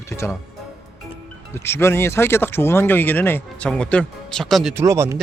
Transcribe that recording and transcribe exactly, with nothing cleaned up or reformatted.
붙어있잖아. 근데 주변이 살기에 딱 좋은 환경이기는 해. 잡은 것들 잠깐 이제 둘러봤는데.